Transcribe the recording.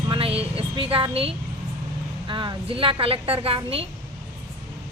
మన ఎస్పీ గారిని, జిల్లా కలెక్టర్ గారిని.